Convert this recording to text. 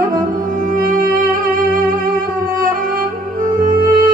(no speech)